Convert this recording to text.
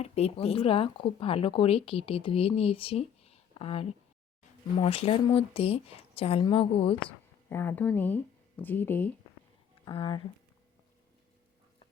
পেঁপে। বন্ধুরা, খুব ভালো করে কেটে ধুয়ে নিয়েছি। আর মশলার মধ্যে চালমগজ, রাঁধুনি, জিরে আর।